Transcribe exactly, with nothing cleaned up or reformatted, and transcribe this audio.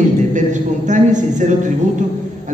Humilde pero espontáneo y sincero tributo.